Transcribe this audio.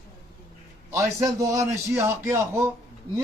Aysel Doğan'e şîye haqîya xo,